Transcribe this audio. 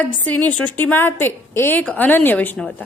શ્રીની સૃષ્ટિમાં તે એક અનન્ય વૈષ્ણવ હતા.